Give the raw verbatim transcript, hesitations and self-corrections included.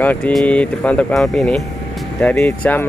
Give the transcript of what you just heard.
Di depan toko Alpi ini dari jam.